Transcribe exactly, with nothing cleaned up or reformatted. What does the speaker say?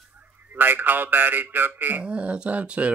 Like, how bad is your pain? Uh, I'd say.